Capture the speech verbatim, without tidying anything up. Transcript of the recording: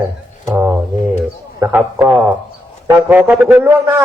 อ๋อนี่นะครับก็ ต้องขอขอบพระคุณล่วงหน้า